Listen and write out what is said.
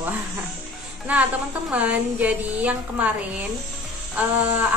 Nah teman-teman, jadi yang kemarin